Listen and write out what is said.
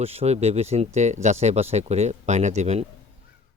অবশ্যই ভেবেচিন্তে যাচাই বাছাই করে বায়না দিবেন।